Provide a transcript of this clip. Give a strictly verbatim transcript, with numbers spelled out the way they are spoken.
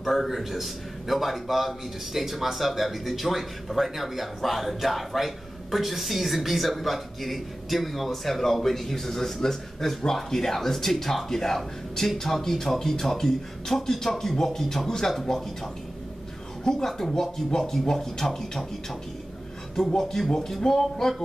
Burger and just nobody bother me, just stay to myself. That'd be the joint. But right now we gotta ride or die, right? Put your C's and B's up. We about to get it. Then we almost have it all. Whitney Houston. Let's let's let's rock it out. Let's tick tock it out. Tick tocky talkie talkie talkie talkie walkie talkie. Who's got the walkie talkie? Who got the walkie walkie walkie talkie talkie talkie? The walkie walkie walk like a